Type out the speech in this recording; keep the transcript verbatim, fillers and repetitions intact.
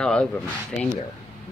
All over my finger.